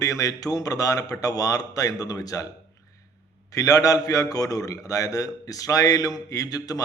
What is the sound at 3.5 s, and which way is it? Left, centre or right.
A man's voice, left.